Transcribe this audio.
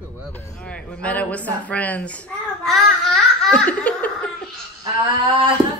All right, we met up with some friends.